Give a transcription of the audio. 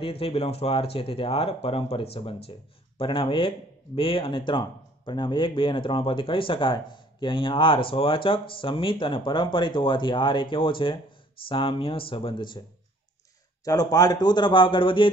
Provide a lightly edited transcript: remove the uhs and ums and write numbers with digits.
T3 belongs to R છે, તેથી R પરંપરિત સંબંધ છે. પરિણામ 1, 2 અને 3. પરિણામ 1, 2 અને 3 પરથી કહી શકાય કે અહીંયા આર સ્વવાચક, સંમિત અને પરંપરિત હોવાથી આર એ કેવો છે? સામ્ય સંબંધ છે. ચાલો, પાર્ટ 2 તરફ આગળ વધીએ.